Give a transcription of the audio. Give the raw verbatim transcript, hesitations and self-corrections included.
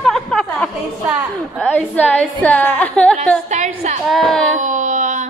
Sa isa. Isa, isa. Plaster sa Ah.